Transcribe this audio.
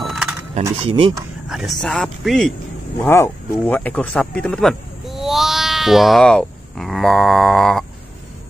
Dan di sini ada sapi. Wow, dua ekor sapi teman-teman. Wow, ma.